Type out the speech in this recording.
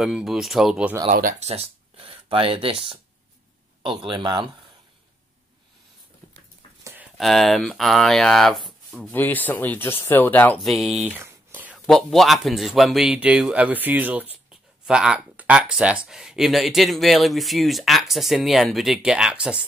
When we was told wasn't allowed access by this ugly man. I have recently just filled out the... What happens is when we do a refusal for access, even though it didn't really refuse access in the end, we did get access.